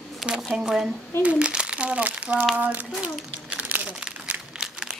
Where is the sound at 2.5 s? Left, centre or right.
Right.